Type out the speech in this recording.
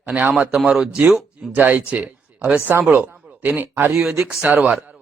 અને આમાં તમારો જીવ જાય છે. હવે સાંભળો તેની આયુર્વેદિક સારવાર.